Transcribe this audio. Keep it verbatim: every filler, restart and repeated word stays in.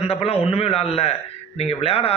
இருந்தப்பெல்லாம் ஒன்றுமே விளையாடல. நீங்கள் விளையாட.